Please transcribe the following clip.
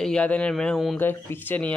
याद है मैं हूँ उनका एक पिक्चर नहीं।